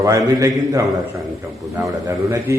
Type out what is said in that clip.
সবাই মিলে কিন্তু আমরা স্বয়ংসম্পূর্ণ। আমরা দারুণ আছি।